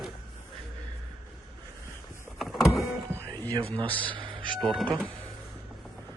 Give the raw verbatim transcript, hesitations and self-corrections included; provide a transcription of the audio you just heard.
Є в нас шторка.